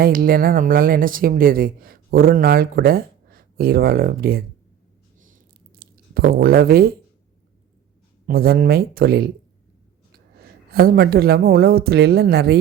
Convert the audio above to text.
இல்லைன்னா நம்மளால் என்ன செய்ய முடியாது? ஒரு நாள் கூட உயிர் வாழ முடியாது. இப்போ உழவே முதன்மை தொழில். அது மட்டும் இல்லாமல் உழவு தொழிலில் நிறைய.